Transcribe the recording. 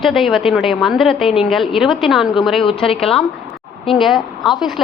இஷ்ட தெய்வத்தினுடைய மந்திரத்தை நீங்கள் 24 முறை உச்சரிக்கலாம். நீங்கள் ஆஃபீஸில்.